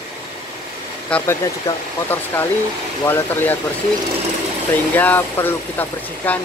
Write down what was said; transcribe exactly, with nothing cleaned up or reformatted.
Karpetnya juga kotor sekali, walau terlihat bersih, sehingga perlu kita bersihkan.